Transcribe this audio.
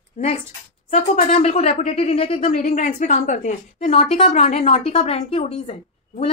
Next, सबको पता है हम बिल्कुल रेपुटेटेड इंडिया के एकदम लीडिंग ब्रांड्स में काम करते हैं। तो नॉटिका ब्रांड है, नॉटिका ब्रांड की हुडीज है, वुलन।